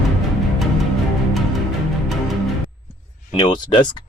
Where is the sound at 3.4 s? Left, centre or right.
Centre.